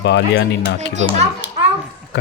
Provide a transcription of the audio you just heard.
బాల్యాన్ని నాకివ్వమని.